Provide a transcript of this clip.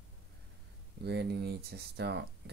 Really need to start.